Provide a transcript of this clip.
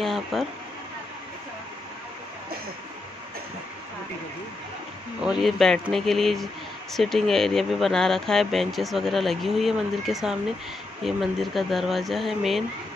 यहाँ पर। और ये बैठने के लिए सिटिंग एरिया भी बना रखा है, बेंचेस वगैरह लगी हुई है मंदिर के सामने। ये मंदिर का दरवाजा है मेन।